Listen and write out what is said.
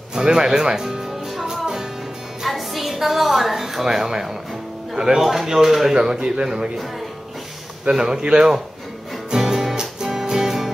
เอาเล่นใหม่เล่นใหม่ ชอบ unseen ตลอดอ่ะ เอาใหม่เอาใหม่เอาใหม่เอาเล่น มองคนเดียวเลย เล่นแบบเมื่อกี้เล่นแบบเมื่อกี้ เล่นแบบเมื่อกี้เร็ว